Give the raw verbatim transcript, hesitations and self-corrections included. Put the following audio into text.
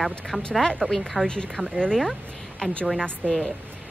Able to come to that, but we encourage you to come earlier and join us there.